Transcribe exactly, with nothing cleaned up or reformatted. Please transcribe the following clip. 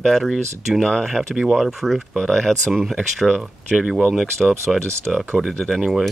Batteries do not have to be waterproofed, but I had some extra J B Weld mixed up, so I just uh, coated it anyway.